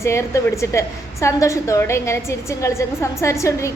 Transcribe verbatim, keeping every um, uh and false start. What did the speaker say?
ചേർത്ത് പിടിച്ചിട്ട് സന്തോഷത്തോടെ ഇങ്ങനെ ചിരിച്ചും കളിച്ചങ്ങ് സംസാരിച്ചുകൊണ്ടിരിക്കും.